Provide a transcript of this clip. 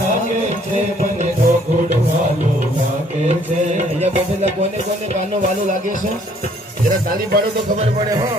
લાગે છે, મને ગોકુળ વાલું લાગે છે. અહીંયા બેઠેલા કોને કોને કાનો વાલો લાગે છે? જરા તાલી પાડો તો ખબર પડે હો.